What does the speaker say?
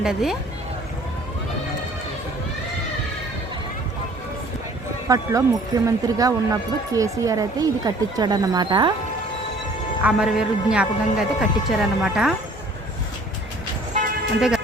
అది. అప్పట్లో ముఖ్యమంత్రిగా ఉన్నప్పుడు కేసీఆర్ అయితే ఇది కట్టించాడనమాట. అమరవీరుల జ్ఞాపకంగా అయితే కట్టించారనమాట. అంతే.